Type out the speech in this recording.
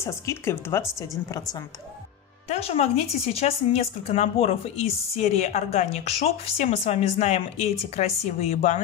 Со скидкой в 21%. Также в Магните сейчас несколько наборов из серии Organic Shop. Все мы с вами знаем эти красивые баночки.